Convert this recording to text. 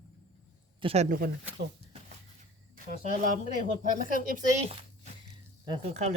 ทุกท่านทุกคน โอ้ สาวๆ เราไม่ได้หดผักนะครับ FC แต่คือข้าว